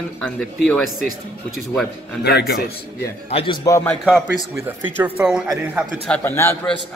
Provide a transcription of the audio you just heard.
And the POS system, which is web. And that's there it goes. It. Yeah. I just bought my copies with a feature phone. I didn't have to type an address.